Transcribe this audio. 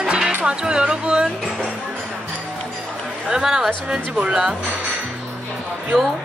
봐줘 여러분. 얼마나 맛있는지 몰라. 요.